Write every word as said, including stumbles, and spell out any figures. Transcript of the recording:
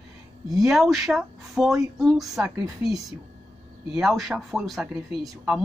Yahusha foi um sacrifício. Yahusha foi o sacrifício. A